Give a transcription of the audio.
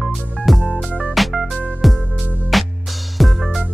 (no speech)